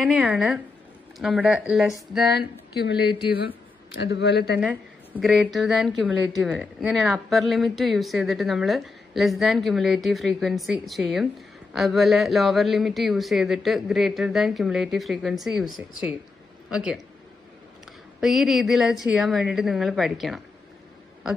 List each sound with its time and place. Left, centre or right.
0.0 s a woman's voice: centre
2.3 s speech: left
4.6 s a woman's voice: centre
18.2 s a woman's voice: centre